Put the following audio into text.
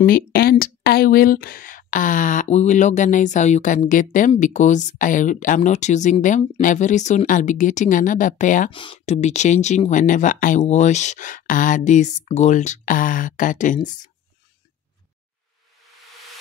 Me and we will organize how you can get them, because I am not using them. Now very soon I'll be getting another pair to be changing whenever I wash these gold curtains.